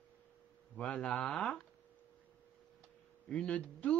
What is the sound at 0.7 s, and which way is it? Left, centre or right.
Speech, centre.